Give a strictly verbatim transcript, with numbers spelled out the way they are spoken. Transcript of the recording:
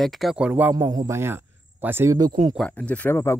Ɛkeka kɔ no, woammɔ wo ho ban a, kwasɛ bi bɛku kwa. Nti frɛ papa.